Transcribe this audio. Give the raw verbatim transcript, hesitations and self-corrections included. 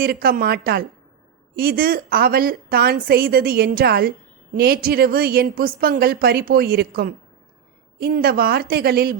இருக்க மாட்டாள். இது அவள் தான் செய்தது என்றால் நேற்றிரவு என் புஷ்பங்கள் பறிபோயிருக்கும். இந்த வார்த்தைகளில்.